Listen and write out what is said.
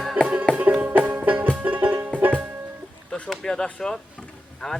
তো সুপ্রিয় দর্শক, আমাদের।